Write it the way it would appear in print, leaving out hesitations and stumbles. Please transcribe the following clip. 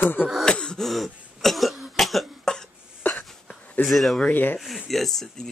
Is it over yet? Yes, I think.